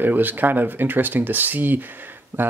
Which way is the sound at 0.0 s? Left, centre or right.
Right.